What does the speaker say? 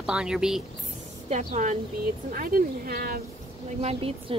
On your beets. Step on beets, and I didn't have, like, my beets didn't.